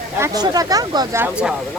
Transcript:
100 টাকা গজ। আচ্ছা।